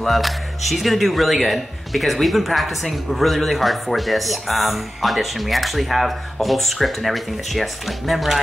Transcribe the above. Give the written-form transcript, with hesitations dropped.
Love. She's gonna do really good because we've been practicing really, really hard for this audition. We actually have a whole script and everything that she has to like memorize.